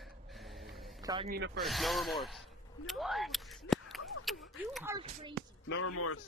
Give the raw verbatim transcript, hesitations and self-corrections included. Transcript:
Tag Nina first. No remorse. No. What? No. You are crazy. No remorse.